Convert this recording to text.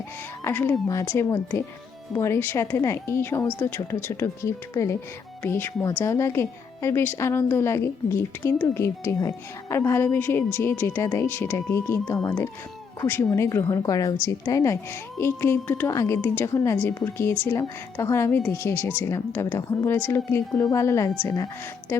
আসলে মাঝে মধ্যে বরের সাথে না এই সমস্ত ছোট ছোট গিফট পেলে বেশ মজাও লাগে আর বেশ আনন্দও লাগে। গিফট কিন্তু গিফটই হয়, আর ভালোবেসে যে যেটা দেয় সেটাকেই কিন্তু আমাদের খুশি মনে গ্রহণ করা উচিত, তাই নয়? এই ক্লিপ দুটো আগের দিন যখন নাজিরপুর গিয়েছিলাম তখন আমি দেখে এসেছিলাম, তবে তখন বলেছিল ক্লিপগুলো ভালো লাগছে না। তবে